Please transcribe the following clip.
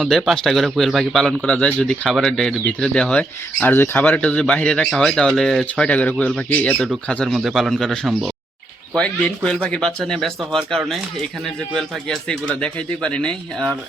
মধ্যে 5টা করে কোয়েল পাখি পালন করা যায় যদি খাবারের ভিতরে দেওয়া হয়। আর যদি খাবারটা যদি বাইরে রাখা হয় তাহলে 6টা করে কোয়েল পাখি এতটুকু খাঁচার মধ্যে পালন করা সম্ভব। কয়েকদিন কোয়েল পাখির বাচ্চা নিয়ে ব্যস্ত হওয়ার কারণে এখানের যে কোয়েল পাখি আছে এগুলো দেখাইতেই পারি নাই। আর